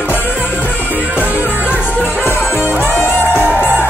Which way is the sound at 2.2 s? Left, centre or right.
Left.